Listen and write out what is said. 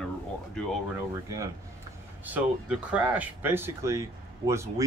to do over and over again. So the crash basically was we.